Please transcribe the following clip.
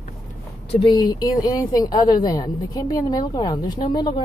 To be anything other than. They can't be in the middle ground. There's no middle ground.